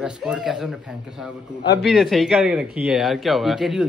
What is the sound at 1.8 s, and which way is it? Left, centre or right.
Speech, centre.